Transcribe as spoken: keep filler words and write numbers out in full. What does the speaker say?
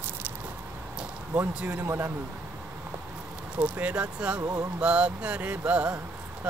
Bonjour mon amour。オペラ座を曲がれば。